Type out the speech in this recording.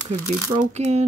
Could be broken.